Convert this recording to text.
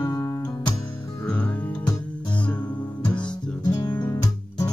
Riders on the storm.